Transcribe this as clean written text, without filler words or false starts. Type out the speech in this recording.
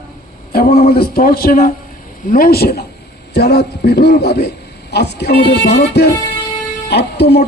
এবং আমাদের স্থল সেনা, নৌসেনা, যারা বিপুলভাবে আজকে আমাদের ভারতের।